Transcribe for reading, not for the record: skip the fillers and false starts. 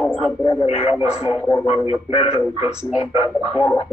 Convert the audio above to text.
Smo probali, onda smo probali, okretali pacijenta na bok.